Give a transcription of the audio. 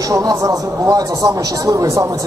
Що у нас зараз відбувається саме щасливий, саме.